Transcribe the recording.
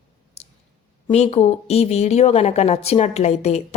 మీకు ఈ వీడియో గనక నచ్చినట్లయితే.